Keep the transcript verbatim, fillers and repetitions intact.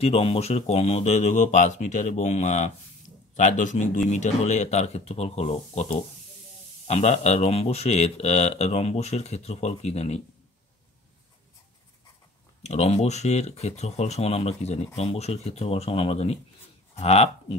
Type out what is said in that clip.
রম্বসের কর্ণদ্বয়ের দৈর্ঘ্য পাঁচ মিটার এবং চার দশমিক দুই মিটার হলে তার ক্ষেত্রফল হলো কত? আমরা রম্বসের রম্বসের ক্ষেত্রফল কি জানি? রম্বসের ক্ষেত্রফল সমান আমরা কি জানি? রম্বসের ক্ষেত্রফল সমান আমরা জানি হাফ।